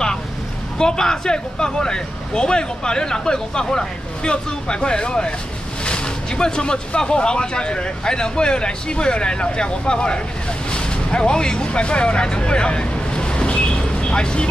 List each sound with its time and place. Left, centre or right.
0.7 s speech: centre
10.7 s vehicle: left